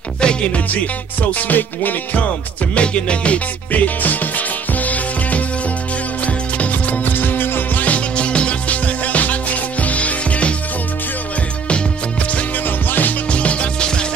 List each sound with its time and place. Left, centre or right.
0.2 s music: centre
1.5 s music: left
2.7 s music: left
12.6 s music: left
13.3 s music: left